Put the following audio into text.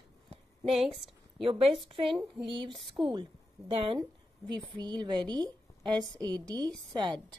Next, your best friend leaves school. Then we feel very sad, sad.